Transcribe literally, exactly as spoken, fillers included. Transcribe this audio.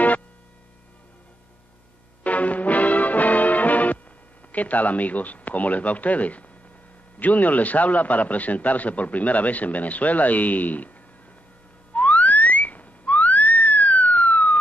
¿Qué tal, amigos? ¿Cómo les va a ustedes? Junior les habla para presentarse por primera vez en Venezuela y...